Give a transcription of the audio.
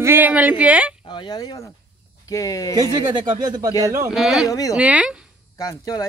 Bien el pie. Allá arriba, ¿no? Que ¿Qué dice que te cambiaste de pantalón? Que ha llovido. Bien. Canchola.